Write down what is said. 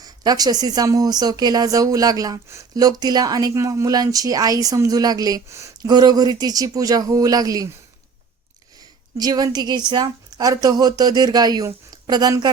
राक्षसीचा महोत्सव केला जाऊ लागला. लोक तिला अनेक मुलांची आई समजू लागले. घरोघरी तिची पूजा होऊ लागली. जिवंतिकेचा अर्थ होतो दीर्घायु प्रदान.